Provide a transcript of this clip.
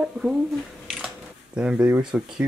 Ooh. Damn, baby, you look so cute.